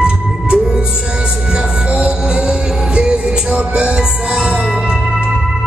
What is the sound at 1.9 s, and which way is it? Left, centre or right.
Music, right.